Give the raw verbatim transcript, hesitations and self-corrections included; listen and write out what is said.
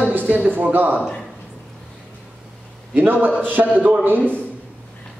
We stand before God. You know what shut the door means?